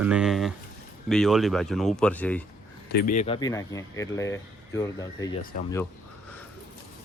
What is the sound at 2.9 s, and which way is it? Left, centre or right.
Speech, left.